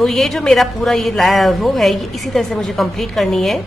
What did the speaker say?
तो ये जो मेरा पूरा ये रो है ये इसी तरह से मुझे कंप्लीट करनी है।